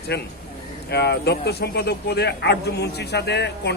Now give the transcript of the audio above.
দপ্তর সম্পাদক পদে আর্য মুন্সির সাথে।